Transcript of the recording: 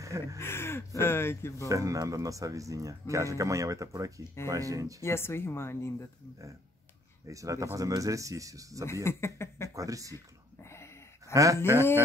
Ai, que bom. Fernanda, nossa vizinha, que acha que amanhã vai estar por aqui com a gente. E a sua irmã linda também. É. Isso, ela tá fazendo exercícios, sabia? De quadriciclo.